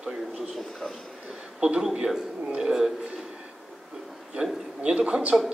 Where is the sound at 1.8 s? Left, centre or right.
Centre.